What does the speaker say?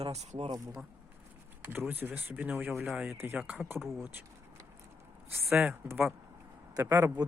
Раз флора була. Друзі, ви собі не уявляєте, яка круть. Все, два. Тепер буде.